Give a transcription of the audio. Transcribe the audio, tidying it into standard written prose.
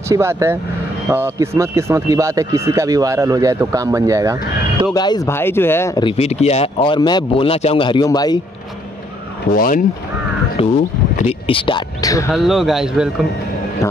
अच्छी बात है, किस्मत किस्मत की बात है, किसी का भी वायरल हो जाए तो काम बन जाएगा। तो गाइस भाई जो है रिपीट किया है और मैं बोलना चाहूँगा हरिओम भाई, 1 2 3 start. तो hello guys, welcome.